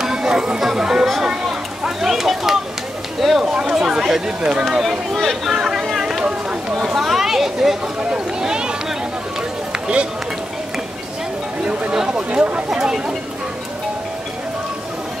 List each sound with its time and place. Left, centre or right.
0.0 s chatter: centre
2.0 s speech: centre
5.1 s speech: centre
9.7 s run: right
11.9 s speech: centre